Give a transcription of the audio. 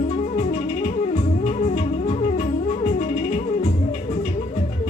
(no speech)